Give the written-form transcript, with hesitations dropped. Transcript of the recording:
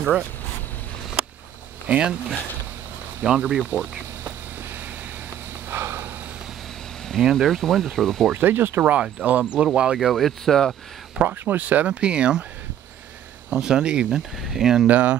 Yonderette. And yonder be your porch. And there's the windows for the porch. They just arrived a little while ago. It's approximately 7 p.m. on Sunday evening, and